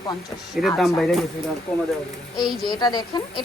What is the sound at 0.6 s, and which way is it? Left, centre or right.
Speech, centre.